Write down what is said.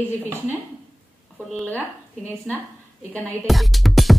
KG ఫిష్ని ఫుల్గా తినేసిన. ఇక నైట్ అయితే.